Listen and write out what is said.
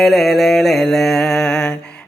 La la la la.